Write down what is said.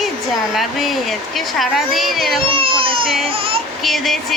জ্বালাবে আজকে সারাদিন এরকম করেছে, কেঁদেছে।